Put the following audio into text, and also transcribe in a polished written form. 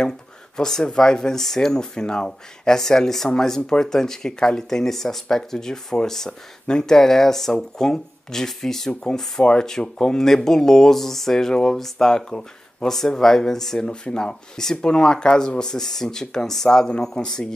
Você vai vencer no final. Essa é a lição mais importante que Kali tem nesse aspecto de força. Não interessa o quão difícil, o quão forte, o quão nebuloso seja o obstáculo, você vai vencer no final. E se por um acaso você se sentir cansado, não conseguir